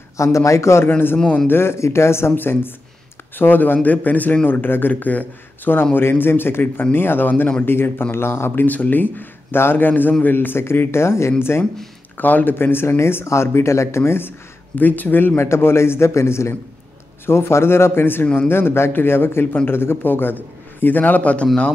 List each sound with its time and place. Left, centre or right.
0.2 s a man's voice: left
0.8 s speech: left
1.5 s speech: left
2.3 s a man's voice: left
5.9 s speech: left
12.2 s speech: left
14.8 s a man's voice: left
15.4 s speech: left